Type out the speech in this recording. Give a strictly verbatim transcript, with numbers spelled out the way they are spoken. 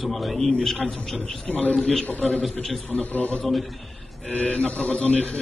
Ale i mieszkańcom przede wszystkim, ale również poprawia bezpieczeństwo na prowadzonych, na prowadzonych.